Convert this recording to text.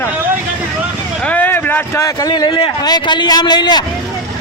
એ blast થાય, કલી લઈ લે. એ કલી આમ લઈ લે.